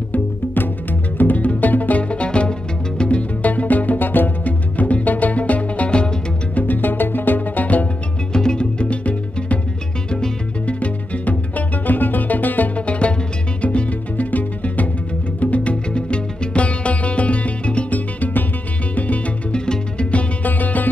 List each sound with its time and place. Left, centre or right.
1.1 s music: left
3.4 s music: left
4.5 s music: left
6.5 s music: left
8.3 s music: centre
10.7 s music: left
12.7 s music: left
17.9 s music: left
19.5 s music: left
20.4 s music: left